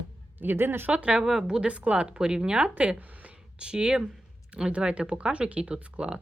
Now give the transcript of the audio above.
Єдине, що треба буде склад порівняти, чи. Ось давайте покажу, який тут склад.